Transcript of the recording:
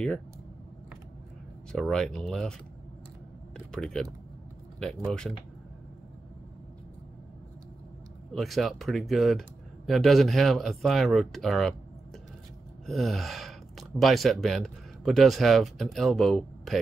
Here. So right and left, do pretty good neck motion. Looks out pretty good. Now it doesn't have a thigh or a bicep bend, but does have an elbow peg.